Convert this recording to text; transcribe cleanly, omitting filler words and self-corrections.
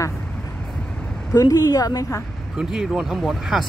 พื้นที่เยอะไหมคะ พื้นที่รวมทั้งหมด